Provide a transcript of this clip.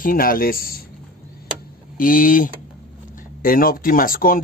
Originales y en óptimas condiciones.